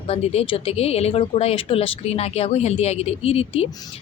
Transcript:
ಬಂದಿದೆ. ಜೊತೆಗೆ ಎಲೆಗಳು ಕೂಡ ಎಷ್ಟು ಲಶ್ ಗ್ರೀನ್ ಆಗಿ ಹಾಗೂ ಹೆಲ್ದಿಯಾಗಿದೆ. ಈ ರೀತಿ.